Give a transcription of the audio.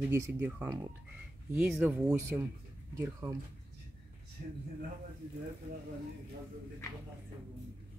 За 10 дирхам. Вот. Есть за 8 дирхам.